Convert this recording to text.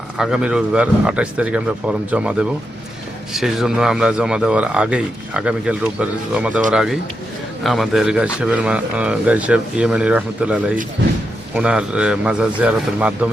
আগামী রবিবার 28 তারিখ আমরা ফর্ম জমা দেব। সেই জন্য আমরা জমা দেওয়ার আগেই, আগামীকাল রোববার জমা দেওয়ার আগেই আমাদের গাজী সাহেব ইয়েমেনি রহমতুল্লাহ আলাইহি ওনার মাজার জিয়ারতের মাধ্যমে।